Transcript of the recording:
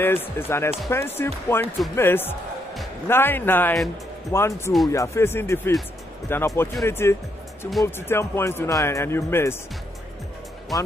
This is an expensive point to miss. 9-9, 1-2. You are facing defeat with an opportunity to move to 10 points to 9, and you miss. One.